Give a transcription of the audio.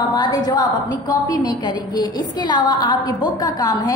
है जो आप अपनी कॉपी में करेंगे। इसके अलावा आपकी बुक का काम है।